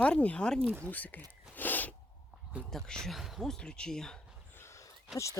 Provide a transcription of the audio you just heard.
Гарні, гарні вусики. Так що ось Лючія. Бачите,